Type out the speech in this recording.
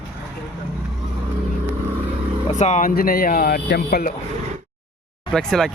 ಹೊಸ Anjaneya temple flex ಎಲ್ಲ.